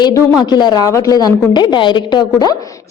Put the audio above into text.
లేదు మాకు ఇలా రావట్లేదు అనుకుంటే డైరెక్ట్గా కూడా